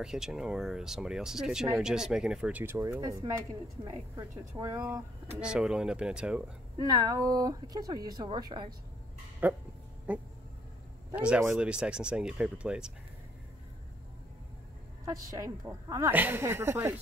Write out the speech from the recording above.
Kitchen or somebody else's kitchen, or just making it for a tutorial? Just making it to make for a tutorial. And then, so it'll end up in a tote? No, the kids will use the wash rags. Oh. Is that why Livy's texting saying get paper plates? That's shameful. I'm not getting paper plates.